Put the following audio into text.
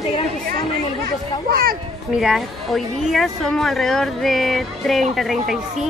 Integrantes son en el grupo Scout? Mira, hoy día somos alrededor de 30, 35.